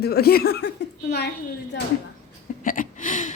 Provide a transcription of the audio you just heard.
দিবা কি? তোমার দিতে হবে না।